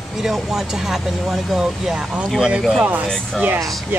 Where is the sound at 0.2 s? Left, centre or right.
Centre.